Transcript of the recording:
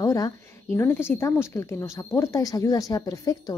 Ahora y no necesitamos que el que nos aporta esa ayuda sea perfecto.